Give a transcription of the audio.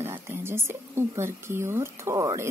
लगाते हैं, जैसे ऊपर की ओर थोड़े।